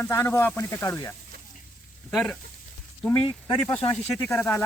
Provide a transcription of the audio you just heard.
त्यांचा अनुभव आपण इथे काढूया. तर तुम्ही कधीपासून अशी शेती करत आला?